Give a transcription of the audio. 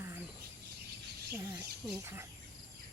าน นะคะนี่ค่ะ